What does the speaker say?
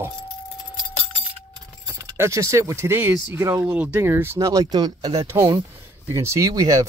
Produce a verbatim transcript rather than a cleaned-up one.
That's just it. With today's, you get all the little dingers, not like the that tone. You can see we have